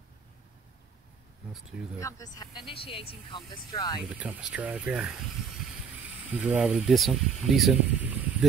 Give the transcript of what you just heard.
Let's do the compass, initiating compass drive. Do the compass drive here. Drive at a decent.